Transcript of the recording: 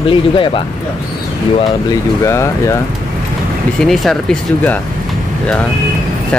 Beli juga ya Pak? Ya. Jual beli juga ya. Di sini servis juga ya.